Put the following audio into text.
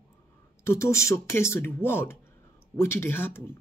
To showcase to the world wetin dey happen.